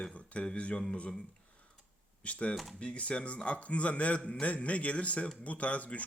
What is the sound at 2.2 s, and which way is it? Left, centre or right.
Speech, left.